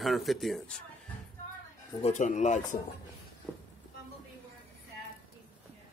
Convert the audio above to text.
150 inch. I'm gonna turn the lights on.